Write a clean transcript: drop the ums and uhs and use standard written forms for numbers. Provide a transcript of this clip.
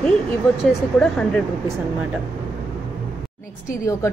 ఇవి వచ్చేసి కూడా 100 రూపీస్ అనమాట. నెక్స్ట్ ఇది ఒక